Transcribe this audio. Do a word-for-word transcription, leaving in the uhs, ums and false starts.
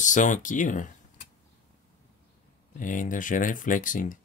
Aqui, ó. É, ainda gera reflexo ainda.